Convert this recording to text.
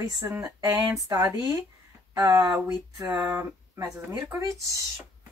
Listen and study with Metoda Mirković.